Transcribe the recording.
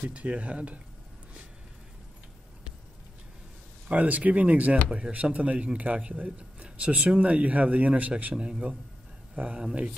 PT ahead. All right, let's give you an example here, something that you can calculate. So assume that you have the intersection angle,